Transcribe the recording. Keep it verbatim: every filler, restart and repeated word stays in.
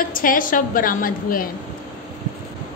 छह शव बरामद हुए हैं।